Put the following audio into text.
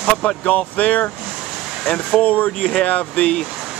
Putt-putt golf there, and forward you have the